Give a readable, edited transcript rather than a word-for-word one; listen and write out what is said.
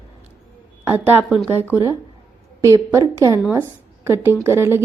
आता आपण काय करूया, paper canvas cutting करायला.